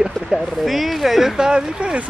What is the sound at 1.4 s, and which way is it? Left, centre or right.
Speech, right.